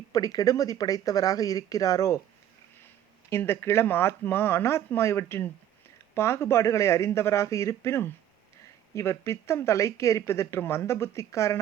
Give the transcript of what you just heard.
இப்படி கெடுமதி படைத்தவராக இருக்கிறாரோ? இந்த கிழம் ஆத்மா அனாத்மா இவற்றின் பாகுபாடுகளை அறிந்தவராக இருப்பினும் இவர் பித்தம் தலைக்கேறி பிதற்றும் மந்த புத்திக்காரனாக.